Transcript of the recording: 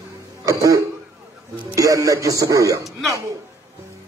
A ko i ya naji sogo yan. Naamu.